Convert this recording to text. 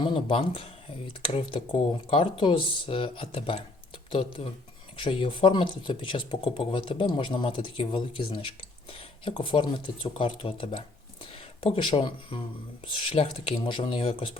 Монобанк відкрив таку карту з АТБ. Тобто, якщо її оформити, то під час покупок в АТБ можна мати такі великі знижки. Як оформити цю карту АТБ? Поки що шлях такий, може, вони його якось.